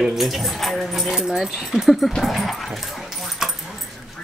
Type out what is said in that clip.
Too much.